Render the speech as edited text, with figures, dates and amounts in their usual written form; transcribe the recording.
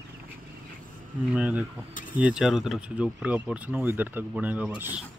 मैं देखो ये चारों तरफ से जो ऊपर का पोर्शन है वो इधर तक बनेगा बस।